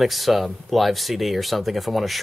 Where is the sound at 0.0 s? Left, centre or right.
Centre.